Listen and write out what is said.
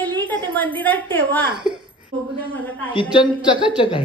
का ते मंदिरात ठेवा. बघू द्या मला काय. किचन चकाचक आहे.